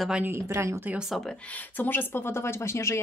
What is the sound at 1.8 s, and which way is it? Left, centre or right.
Speech, left.